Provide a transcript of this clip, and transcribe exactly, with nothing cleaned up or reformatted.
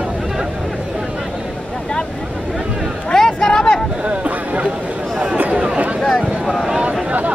Press करा बे।